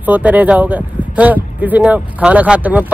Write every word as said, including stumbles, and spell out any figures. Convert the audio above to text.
सोते रह जाओगे। हाँ, किसी ने खाना खाते में।